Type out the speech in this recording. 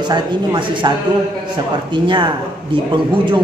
Saat ini masih satu, sepertinya di penghujung.